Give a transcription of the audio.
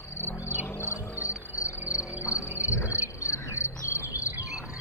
(no speech)